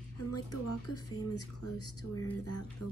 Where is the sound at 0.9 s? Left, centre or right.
Left.